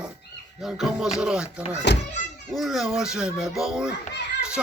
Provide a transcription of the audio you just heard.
Yəni qambazlara aiddir ha. Bunu nə var çəkmək? Bax onun.